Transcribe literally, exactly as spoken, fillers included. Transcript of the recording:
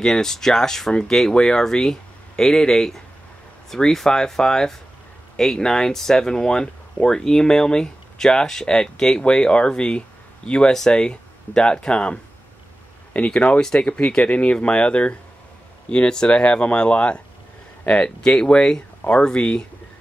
Again, it's Josh from Gateway R V, eight eight eight, three five five, eight nine seven one, or email me, josh at gateway r v u s a dot com. And you can always take a peek at any of my other units that I have on my lot at gateway r v.